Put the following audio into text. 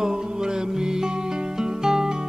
Sobre mí.